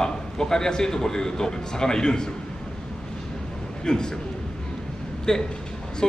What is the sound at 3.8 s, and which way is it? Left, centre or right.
Speech, centre.